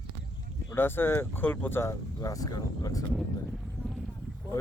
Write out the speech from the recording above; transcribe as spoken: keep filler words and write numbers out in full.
ওটা আছে খোল পচা গাছ গাছের মধ্যে।